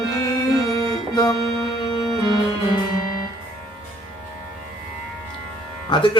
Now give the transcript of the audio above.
ഗീതം. അത്.